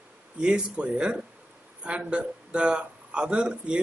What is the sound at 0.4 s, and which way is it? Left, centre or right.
A man's voice, centre.